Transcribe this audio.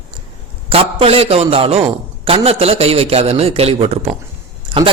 கப்பலே கவுந்தாலும் கன்னத்துல கை வைக்காதன்னு கேள்விப்பட்டிருப்போம். அந்த